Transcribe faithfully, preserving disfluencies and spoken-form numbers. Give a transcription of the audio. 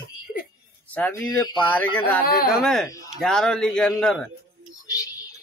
शरीर पार के जाते तुम्हें जारोली के अंदर।